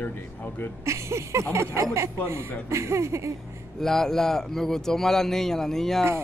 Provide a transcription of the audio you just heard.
Their game. How good? How much fun was that for you? Me gustó más la niña. La niña.